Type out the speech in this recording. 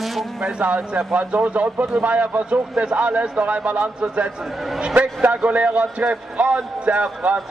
Besser als der Franzose und Buddelmeier versucht es alles noch einmal anzusetzen. Spektakulärer Triff und der Franzose.